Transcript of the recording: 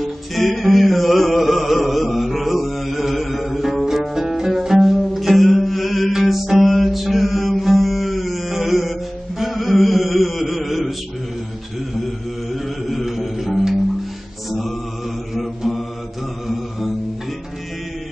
İhtiyarlı. Gel saçımı büsbütün sarmadan.